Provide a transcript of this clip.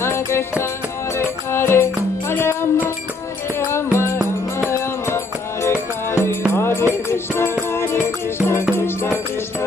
Krishna, Hare Hare, Hare Rama, Hare Rama, Rama Rama, Hare Hare. Hare Krishna, Hare Krishna, Krishna Krishna.